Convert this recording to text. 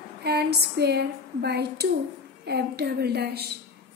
N square by 2 f double dash.